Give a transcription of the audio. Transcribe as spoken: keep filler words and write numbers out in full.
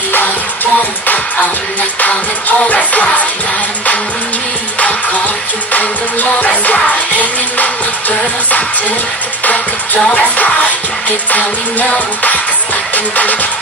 All you want, but I'm not coming home. Tonight I'm doing me, I'll call you in the morning. Hanging with my girls until the break of dawn. You can't tell me no, 'cause I can do.